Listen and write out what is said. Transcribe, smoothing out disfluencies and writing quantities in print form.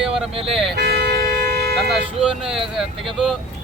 ಅವರ ಮೇಲೆ ತನ್ನ ಶೂವನ್ನು ತೆಗೆದು.